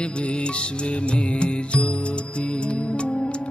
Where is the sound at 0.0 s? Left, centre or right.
Left.